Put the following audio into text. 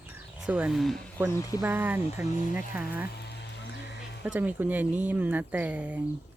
ส่วนคนที่บ้านทางนี้นะคะ ก็จะมีคุณยายนิ่มนะแตง